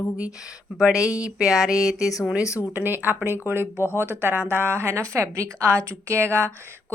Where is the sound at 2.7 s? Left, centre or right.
Right.